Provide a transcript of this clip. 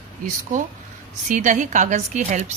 इसको सीधा ही कागज़ की हेल्प।